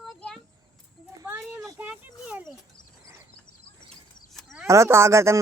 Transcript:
હાલો તો આગળ તમને.